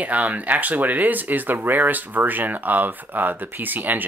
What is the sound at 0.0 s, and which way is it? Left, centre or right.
Speech, right.